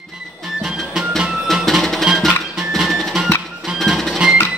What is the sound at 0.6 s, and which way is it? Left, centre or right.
Music, centre.